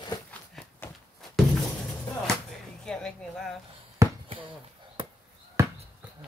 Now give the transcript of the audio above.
You can't make me laugh.